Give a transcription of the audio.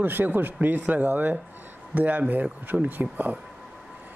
से कुछ प्रीत लगावे, दया मेहर कुछ उनकी पावे।